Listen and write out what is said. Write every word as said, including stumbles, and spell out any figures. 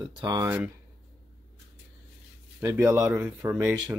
The time, maybe a lot of information.